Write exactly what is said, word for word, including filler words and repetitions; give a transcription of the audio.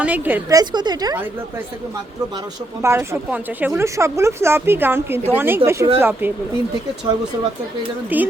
অনেক ঘের। প্রাইস কত এটা? আর এগুলোর প্রাইস থাকবে মাত্র বারোশো। বারোশো পঞ্চাশ। এগুলো সবগুলো ফ্লপি গাউন কিন্তু, অনেক বেশি ফ্লপি এগুলো। তিন থেকে ছয় বছর বাচ্চা পেয়ে যাবেন। তিন।